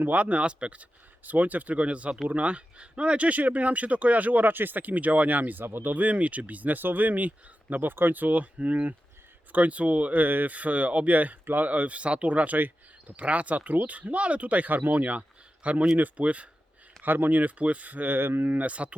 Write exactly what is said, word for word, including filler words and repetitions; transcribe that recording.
Ładny aspekt Słońce w trygonie do Saturna. No najczęściej by nam się to kojarzyło raczej z takimi działaniami zawodowymi czy biznesowymi, no bo w końcu, w końcu w obie, w Saturn raczej to praca, trud, no ale tutaj harmonia, harmonijny wpływ, harmonijny wpływ Saturna.